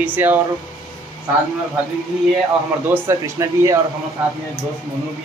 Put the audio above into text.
से और साथ में हमारे भाभी भी है और हमारे दोस्त कृष्णा भी है और हमारे साथ में दोस्त मोनू भी।